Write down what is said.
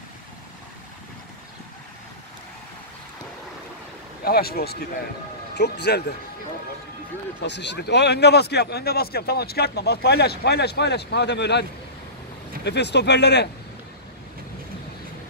Yavaş be Oski be. Çok güzeldi. Pasın şiddeti. O önde baskı yap, önde baskı yap. Tamam çıkartma. Bak paylaş, paylaş, paylaş. Madem öyle hadi. Efe stoperlere.